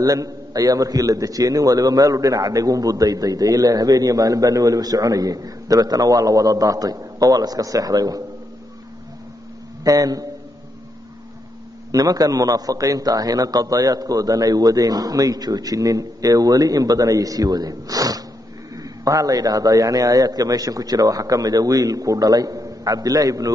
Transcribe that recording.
Ayaa markii la dejiyey nin waliba meeluu dhinaca dhigunbuu daydayday, ilaan habeen iyo maalin baa nin waliba soconayay. Dabeetana waa la wada daatay oo waa la iska seexday. Nimankan munaafiqiinta ahina qadaayaadkoodan ay wadeen may joojinin ee weli in badan ayay sii wadeen. Waxaa la yidhaahdaa, yani aayaadka meeshan ku jira waxaa ka mida wiilkuu dhalay Cabdilaahi ibnu.